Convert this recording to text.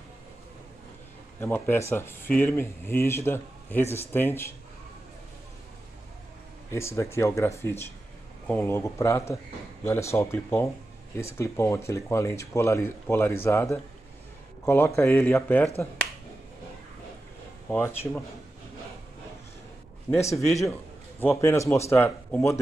É uma peça firme, rígida, resistente. Esse daqui é o grafite com o logo prata. E olha só o clipon. Esse clipon aqui ele com a lente polarizada. Coloca ele e aperta. Ótimo. Nesse vídeo vou apenas mostrar o modelo.